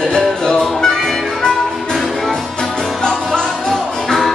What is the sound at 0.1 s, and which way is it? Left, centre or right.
Music, centre.